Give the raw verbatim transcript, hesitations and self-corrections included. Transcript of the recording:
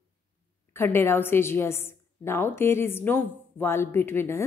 Khanderao says, yes, now there is no wall between us.